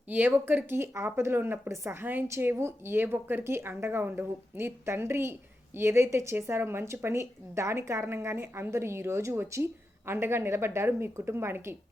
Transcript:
ఏ ఒక్కరికి ఆపదలో ఉన్నప్పుడు సహాయం చేయవు, ఏ ఒక్కరికి అండగా ఉండవు. నీ తండ్రి ఏదైతే చేశారో మంచి పని, దాని కారణంగానే అందరూ ఈరోజు వచ్చి అండగా నిలబడ్డారు మీ కుటుంబానికి.